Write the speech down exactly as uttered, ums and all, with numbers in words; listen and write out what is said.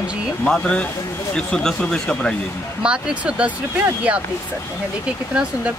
जी। मात्र एक सौ दस रुपये इसका प्राइस है जी। मात्र एक सौ दस रुपये। और ये आप देख सकते हैं, देखिए कितना सुंदर।